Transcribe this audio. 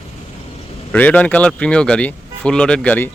Red wine colour Premio গাড়ি, full loaded গাড়ি।